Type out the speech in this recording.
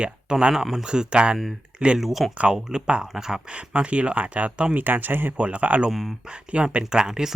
ตรงนั้นอ่ะมันคือการเรียนรู้ของเขาหรือเปล่านะครับ บางทีเราอาจจะต้องมีการใช้เหตุผลแล้วก็อารมณ์ที่มันเป็นกลางที่สุด